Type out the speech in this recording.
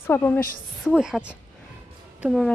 Słabo mnie słychać w tym momencie.